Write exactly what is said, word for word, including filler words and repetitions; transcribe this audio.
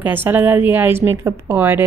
कैसा लगा ये आइज़ मेकअप और।